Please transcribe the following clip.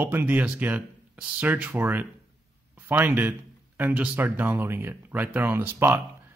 Open dsget, search for it, find it, and just start downloading it right there on the spot.